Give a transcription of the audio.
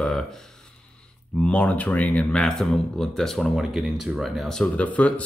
monitoring and math, and that's what I want to get into right now. So the first,